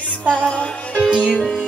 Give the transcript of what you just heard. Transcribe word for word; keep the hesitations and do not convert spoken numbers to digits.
You.